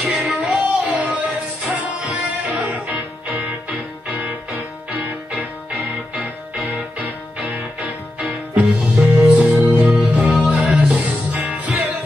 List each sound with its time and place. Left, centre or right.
0.0 s music: right
6.1 s music: right